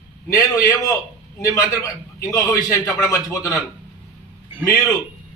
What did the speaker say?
నేను ఏమో నీ మంత్రి ఇంకొక విషయం చెప్పడం మర్చిపోతున్నాను. మీరు